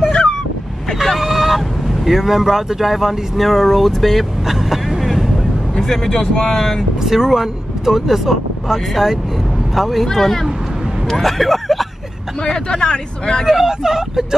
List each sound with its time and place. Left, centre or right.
1.2 s fowl: centre
2.0 s speech: centre
4.5 s vehicle: centre
5.0 s boat: centre
5.8 s speech: centre
7.0 s speech: centre
10.0 s speech: centre
11.1 s a sound: centre
12.4 s speech: left
13.5 s speech: centre